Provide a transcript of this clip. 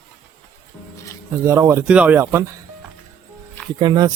जरा वरती जाऊया आपण तिकडनं.